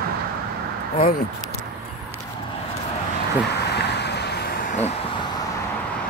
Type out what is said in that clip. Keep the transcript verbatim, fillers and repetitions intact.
Okay.